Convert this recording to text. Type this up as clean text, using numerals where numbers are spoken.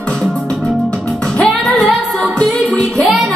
And a love so big we cannot.